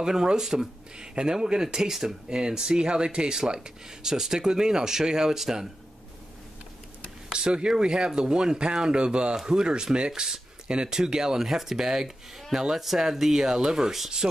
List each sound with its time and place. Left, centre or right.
0.0 s speech: centre
0.9 s speech: right
7.3 s speech: right